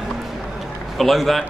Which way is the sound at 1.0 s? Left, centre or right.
Centre.